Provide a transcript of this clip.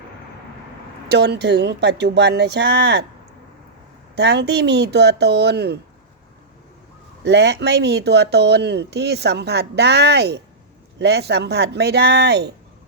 จนถึงปัจจุบันชาติ ทั้งที่มีตัวตน และไม่มีตัวตนที่สัมผัสได้ และสัมผัสไม่ได้